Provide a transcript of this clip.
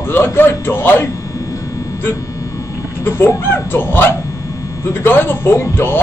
Did that guy die? Did the phone guy die? Did the guy on the phone die?